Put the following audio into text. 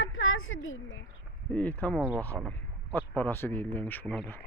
Parası değil. İyi tamam bakalım. At parası değil demiş buna da.